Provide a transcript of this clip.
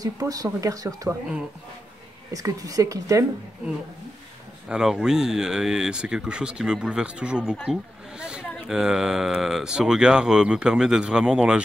Pose son regard sur toi. Est-ce que tu sais qu'il t'aime? Non. Alors oui, et c'est quelque chose qui me bouleverse toujours beaucoup. Ce regard me permet d'être vraiment dans la